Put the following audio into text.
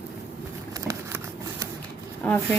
আমার।